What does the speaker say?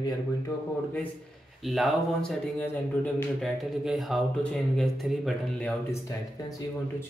We are going to talk about guys Lava phone setting guys, and today video title guys how to change guys 3 button layout style. Friends, you want to